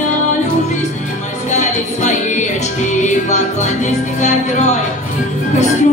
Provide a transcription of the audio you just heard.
Любви, снимай скорей свои очки, поклонись ты как герой.